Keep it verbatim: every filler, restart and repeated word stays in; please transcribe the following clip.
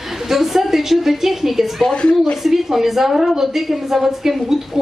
То все те чудо техніки спалахнуло світлом і заграло диким заводським гудком.